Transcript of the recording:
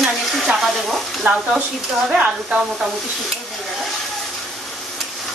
আমি একটু চাপা দেবো, লাউটাও সিদ্ধ হবে, আলুটাও মোটামুটি সিদ্ধ হয়ে যাবে।